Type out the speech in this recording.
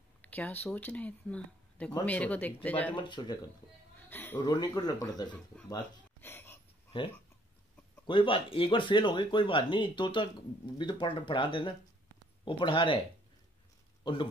क्या सोच रहे हैं इतना? देखो मेरे को देखते जा रहे। मत सोचा कर, तो रोने को न पड़ता फिर बात है। कोई बात, एक बार फेल हो गई कोई बात नहीं, तो भी तो पढ़ा देना, वो पढ़ा रहे हैं। और।